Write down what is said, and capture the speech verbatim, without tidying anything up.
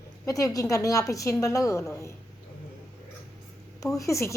แมทธิวกินกับเนื้อไปชิ้นเบ้อเร่อเลย ปุ้ยคือสิ